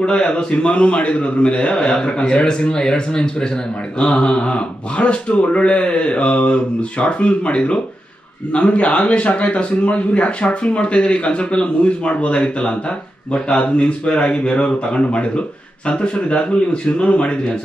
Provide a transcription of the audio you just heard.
ಕೂಡ ಯಾವ್ದೋ ಸಿನಿಮಾನೂ ಮಾಡಿದ್ರು ಅದ್ರ ಮೇಲೆ, ಯಾತ್ರ. ಎರಡು ಸಿನಿಮಾ ಇನ್ಸ್ಪಿರೇಷನ್ ಆಗಿ ಮಾಡಿದ್ರು. ಹಾ ಹಾ ಹಾ ಬಹಳಷ್ಟು ಒಳ್ಳೊಳ್ಳೆ ಶಾರ್ಟ್ ಫಿಲ್ಮ್ಸ್ ಮಾಡಿದ್ರು. ನಮಗೆ ಆಗ್ಲೇ ಶಾಕ್ ಆಯ್ತು ಆ ಸಿನಿಮಾ, ಇವ್ರು ಯಾಕೆ ಶಾರ್ಟ್ ಫಿಲ್ಮ್ ಮಾಡ್ತಾ ಇದಾರೆ, ಈ ಕಾನ್ಸೆಪ್ಟ್ ಎಲ್ಲ ಮೂವೀಸ್ ಮಾಡ್ಬೋದಾಗಿತ್ತಲ್ಲ ಅಂತ. ಬಟ್ ಅದನ್ನ ಇನ್ಸ್ಪೈರ್ ಆಗಿ ಬೇರೆಯವರು ತಗೊಂಡು ಮಾಡಿದ್ರು. ಸಂತೋಷ್ ಅವ್ರು, ಇದಾದ್ಮೇಲೆ ನೀವು ಸಿನಿಮಾನು ಮಾಡಿದ್ರಿ.